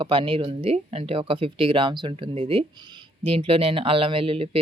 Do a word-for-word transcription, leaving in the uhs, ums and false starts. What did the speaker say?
పన్నీర్ ఉంది, అంటే ఒక ఫిఫ్టీ గ్రామ్స్ ఉంటుంది ఇది. దీంట్లో నేను అల్లం వెల్లుల్లి.